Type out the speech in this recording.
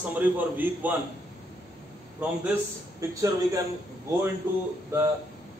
Summary for week 1. From this picture we can go into the